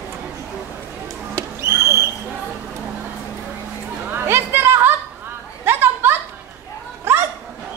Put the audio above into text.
Istirahat di tempat. Gerak.